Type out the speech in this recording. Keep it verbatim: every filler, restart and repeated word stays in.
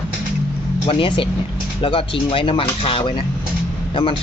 วันนี้เสร็จเนี่ย แล้วก็ทิ้งไว้น้ำมันคาไว้นะ น้ำมัน